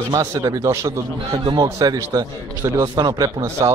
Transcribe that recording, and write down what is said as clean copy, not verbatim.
Mase da bi došao do mog sedišta, što je bila stvarno prepuna sala.